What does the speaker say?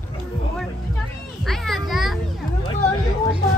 I have that.